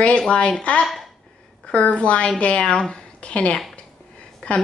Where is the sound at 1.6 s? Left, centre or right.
Left.